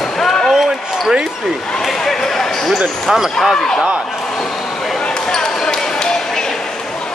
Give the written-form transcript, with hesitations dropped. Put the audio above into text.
Oh, and Tracy with a kamikaze dodge.